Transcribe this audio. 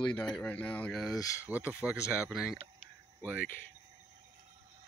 Night right now, guys. What the fuck is happening? Like.